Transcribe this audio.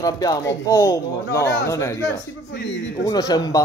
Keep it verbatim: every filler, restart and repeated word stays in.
Abbiamo Pom. No, no, non è diversi proprio di, di Uno c'è un.